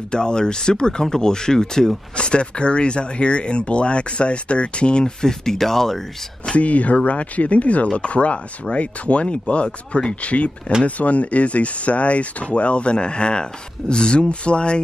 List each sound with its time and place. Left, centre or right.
0.1 s speech: left
2.1 s speech: left
5.0 s speech: centre
6.5 s speech: left